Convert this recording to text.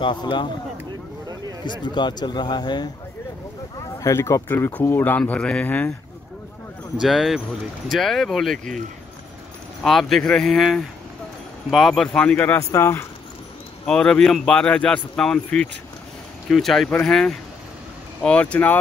काफिला किस प्रकार चल रहा है। हेलीकॉप्टर भी खूब उड़ान भर रहे हैं। जय भोले की, जय भोले की। आप देख रहे हैं बाबा बर्फानी का रास्ता और अभी हम 12,057 फीट की ऊंचाई पर हैं और चनाब।